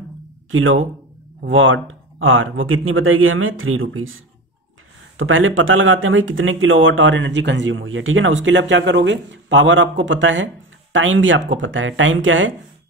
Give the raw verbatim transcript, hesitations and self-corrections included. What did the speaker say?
Kilo watt hour, वो कितनी बताई गई हमें, थ्री रुपीज़। तो पहले पता लगाते हैं भाई कितने kilo watt hour energy consume हुई है, ठीक है ना। उसके लिए आप क्या करोगे, पावर आपको पता है, टाइम भी आपको पता है। टाइम क्या है,